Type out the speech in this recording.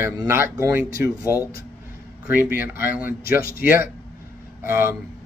I am not going to vault Queanbeyan Island just yet.